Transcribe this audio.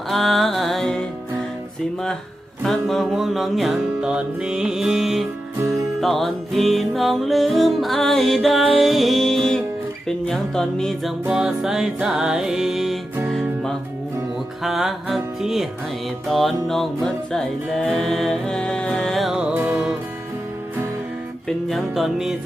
อ้าย สิมาฮักมาห่วงน้องหยังตอนนี้ ตอนที่น้องลืมอ้ายได้ เป็นหยังตอนมีจั่งบ่ใส่ใจ มาฮู้ค่าฮักที่ให้ตอนน้องหมดใจแล้ว เป็นหยังตอนมี